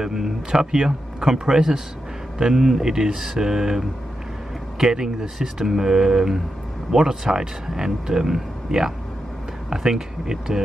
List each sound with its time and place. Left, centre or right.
0.0 s speech: centre